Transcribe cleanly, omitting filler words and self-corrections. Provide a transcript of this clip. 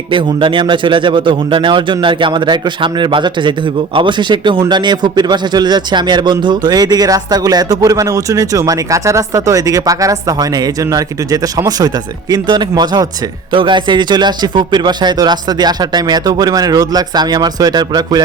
একটি হুন্ডা নিয়ে আমরা চলে যাবো। তো হুন্ডা নেওয়ার জন্য আর কি আমাদের একটু সামনের বাজারটা যেতে হইব। অবশেষে একটু হুন্ডা নিয়ে ফুপ্পির বাসায় চলে যাচ্ছি আমি আর বন্ধু। তো এইদিকে রাস্তাগুলো এত পরিমাণে উঁচু নিচু, মানে কাঁচা রাস্তা, তো এদিকে পাকা রাস্তা হয় না, এই জন্য আর কি একটু যেতে সমস্যা হইতাছে, কিন্তু অনেক মজা হচ্ছে। তো গাইস এই যে চলে আসছি ফুপ্পির বাসায়। তো রাস্তা দিয়ে আসার টাইমে এত পরিমাণে রোদ লাগছে, আমি আমার সোয়েটার পুরো খুলে।